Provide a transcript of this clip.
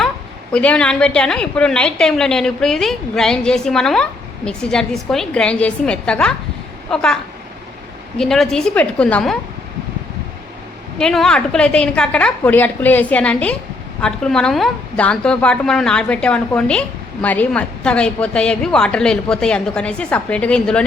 ఉదయం నానబెట్టాను. ఇప్పుడు నైట్ టైంలో నేను ఇప్పుడు ఇది గ్రైండ్ చేసి మనము మిక్సీ జార్ తీసుకొని గ్రైండ్ చేసి మెత్తగా ఒక గిన్నెలో తీసి పెట్టుకుందాము. నేను అటుకులు అయితే ఇంకా అక్కడ పొడి అటుకులు వేసానండి. అటుకులు మనము దాంతోపాటు మనం నానబెట్టామనుకోండి మరీ మెత్తగా అయిపోతాయి, అవి వాటర్లో వెళ్ళిపోతాయి. అందుకనేసి సపరేట్గా ఇందులోనే.